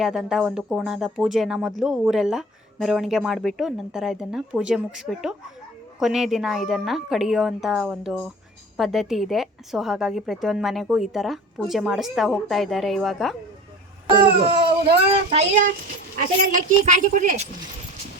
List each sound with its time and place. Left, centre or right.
0.0 s a woman's voice: centre
14.9 s a woman's voice: centre